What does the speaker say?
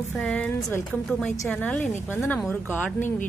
Friends, welcome to my channel. இன்றைக்கி வந்து நம்ம ஒரு கார்டனிங்.